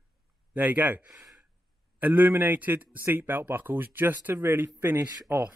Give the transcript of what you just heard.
There you go. Illuminated seatbelt buckles just to really finish off.